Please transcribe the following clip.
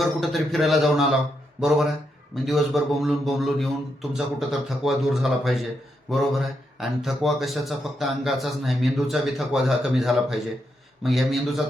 कुठंतरी फिरायला जाऊन आला, बरोबर आहे. मग दिवसभर बोंबलून बोंबलून येऊन तुमचा कुठं तर थकवा दूर झाला पाहिजे, बरोबर आहे. आणि थकवा कशाचा, फक्त अंगाचाच नाही, मेंदूचा बी थकवा कमी झाला पाहिजे. मग या मेंदूचा.